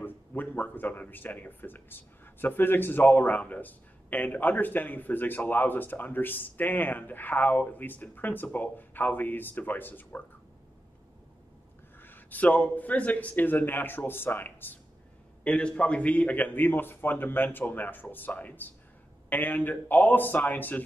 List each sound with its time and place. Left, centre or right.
0.0 s speech: left
12.0 s speech: left